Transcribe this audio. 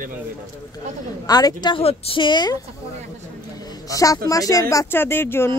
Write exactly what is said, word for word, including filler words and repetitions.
আরেকটা হচ্ছে সাত মাসের বাচ্চাদের জন্য।